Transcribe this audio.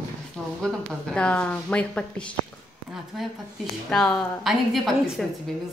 С Новым годом поздравить? Да, моих подписчиков. А, твоя подписчиков. Да. Они где подписаны тебе?